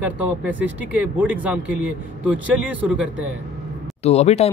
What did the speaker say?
करता हूँ अपने SST के बोर्ड एग्जाम के लिए। तो चलिए शुरू करते हैं। तो अभी टाइम।